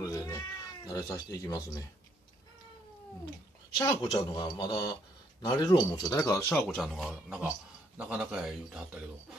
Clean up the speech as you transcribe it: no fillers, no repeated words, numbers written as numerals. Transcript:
れでね、慣れさせていきますね。うん、シャーコちゃんのがまだ慣れる思うんですよ。誰かシャーコちゃんのがなんか、なかなかや言うてはったけど。